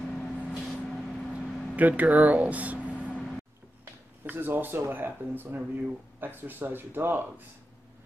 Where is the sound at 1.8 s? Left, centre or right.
Centre.